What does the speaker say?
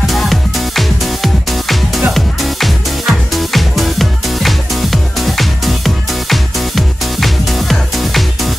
Go.